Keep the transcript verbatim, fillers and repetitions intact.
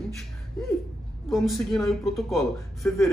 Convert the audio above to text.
E vamos seguindo aí o protocolo. Fevereiro.